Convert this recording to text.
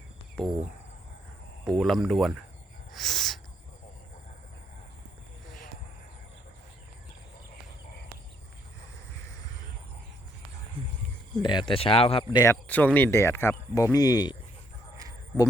ปู่ลำดวน แดดแต่เช้าครับ แดดช่วงนี้แดดครับบ่มี